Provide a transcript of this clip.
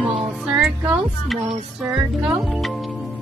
Small circle, small circle.